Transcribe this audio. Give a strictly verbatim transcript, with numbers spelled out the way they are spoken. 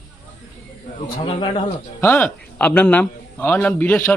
হ্যাঁ। আপনার নাম? আমার নাম বীরেশ্বর।